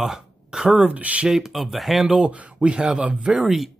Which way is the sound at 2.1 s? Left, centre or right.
Right.